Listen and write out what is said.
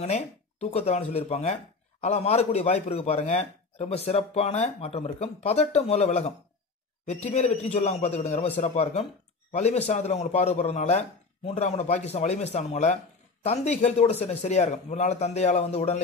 தூக்கத்தை சொல்லியிருப்பாங்க. அதெல்லாம் மாறக்கூடிய வாய்ப்பு இருக்குது பாருங்க. ரொம்ப சிறப்பான மாற்றம் இருக்கும். பதட்டம் முதல்ல விலகும். வெற்றி மேலே வெற்றின்னு சொல்லாங்க பார்த்துக்கிடுங்க. ரொம்ப சிறப்பாக இருக்கும். வலிமை ஸ்தானத்தில் உங்களை பார்வைப்படுறதுனால மூன்றாம் இடம் பாகிஸ்தான் வலிமை ஸ்தானம் போல தந்தை ஹெல்த்தோட சரியாக இருக்கும். இவ்வளவு நாள் தந்தையால் வந்து உடல்நிலை.